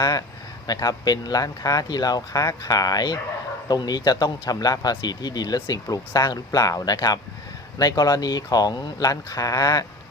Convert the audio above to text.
นะครับ เป็นร้านค้าที่เราค้าขาย ตรงนี้จะต้องชำระภาษีที่ดินและสิ่งปลูกสร้างหรือเปล่านะครับ ในกรณีของร้านค้า